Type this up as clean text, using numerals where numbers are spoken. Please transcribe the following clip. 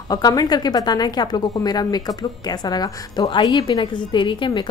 और कमेंट करके बताना है कि आप लोगों को मेरा मेकअप लुक कैसा लगा। तो आइए बिना किसी देरी के मेकअप।